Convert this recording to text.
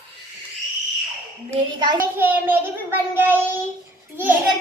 मेरी गाय देखिए मेरी भी बन गई। ये।